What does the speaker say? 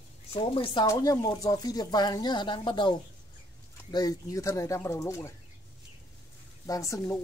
Số 16 nhá, một giò phi điệp vàng nhá, đang bắt đầu. Đây, như thân này đang bắt đầu lụ này. Đang sưng lụ.